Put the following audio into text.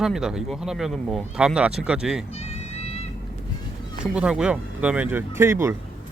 합니다. 이거 하나면은 뭐 다음날 아침까지 충분하고요. 그 다음에 이제 케이블.